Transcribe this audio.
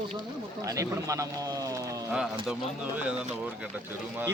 అని ఇప్పుడు మనము అంతకుముందు ఏదన్నా ఊరికట్ట చెరువు.